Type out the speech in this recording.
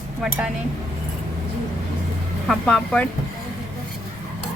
वाटाणे, हा पापड.